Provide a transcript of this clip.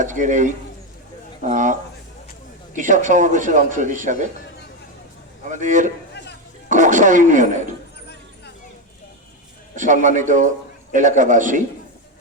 আজকের এই কৃষক সমাবেশের অংশ হিসাবে আমাদের খোকসা ইউনিয়নের সম্মানিত এলাকাবাসী।